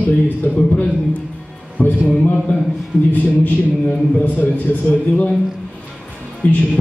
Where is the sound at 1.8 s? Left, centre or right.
Left.